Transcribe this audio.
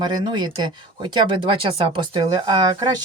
Маринуєте, хоча б 2 часа постояли, а краще.